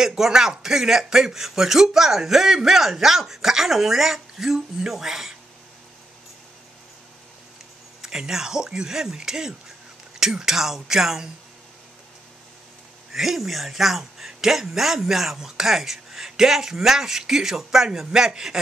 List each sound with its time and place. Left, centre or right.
0.0 s a man's voice: centre
8.0 s a man's voice: centre
13.1 s a man's voice: centre